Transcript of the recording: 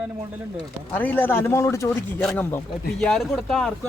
അറിയില്ല, അത് അനുമോളോട് ചോദിക്ക് ഇറങ്ങുമ്പം. PR കൊടുത്ത ആർക്കും.